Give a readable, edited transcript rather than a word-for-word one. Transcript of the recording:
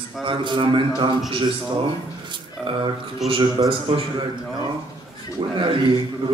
Parlamentarzystom, którzy bezpośrednio wpłynęli.